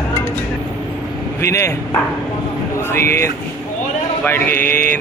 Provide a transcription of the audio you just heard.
विनय दूसरी गेंद, वाइड गेंद।